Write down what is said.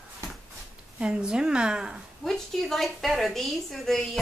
And Zuma. Which do you like better, these or the